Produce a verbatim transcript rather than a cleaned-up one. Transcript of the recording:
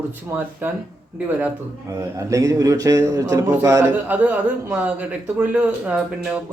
മുറിച്ച് മാറ്റാൻ വേണ്ടി വരാത്തത്. അതെ, അല്ലെങ്കിൽ ഒരുപക്ഷെ ചിലപ്പോൾ കാല് അത് അത് അത് രക്തക്കുഴലിൽ പിന്നെ.